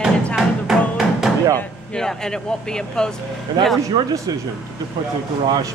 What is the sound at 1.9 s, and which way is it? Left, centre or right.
Speech, centre.